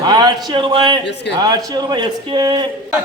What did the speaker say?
800 रुपये, 800 रुपये SK.